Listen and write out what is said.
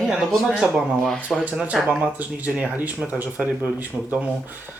Nie, no bo Nelcia była mała. Słuchajcie, Nelcia była mała, też nigdzie nie jechaliśmy, także ferie byliśmy w domu.